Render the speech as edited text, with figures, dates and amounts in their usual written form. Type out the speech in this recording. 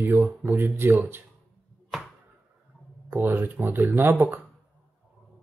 Ее будет делать. Положить модель на бок.